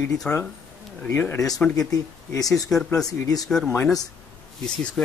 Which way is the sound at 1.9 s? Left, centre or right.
Left.